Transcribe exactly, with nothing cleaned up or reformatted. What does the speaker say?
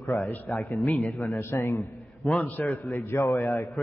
Christ. I can mean it when I sing, Once earthly joy I